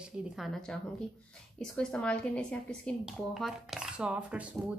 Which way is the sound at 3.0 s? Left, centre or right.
Centre.